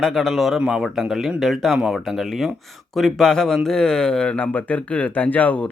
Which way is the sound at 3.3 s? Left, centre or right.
Centre.